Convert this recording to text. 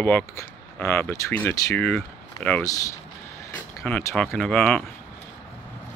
Walk between the two that I was kind of talking about.